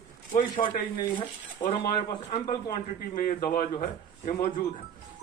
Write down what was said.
कोई शॉर्टेज नहीं है और हमारे पास एम्पल क्वांटिटी में ये दवा जो है ये मौजूद है।